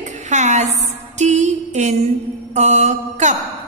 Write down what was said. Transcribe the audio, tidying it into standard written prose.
Has tea in a cup.